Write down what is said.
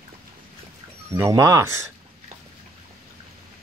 No mas.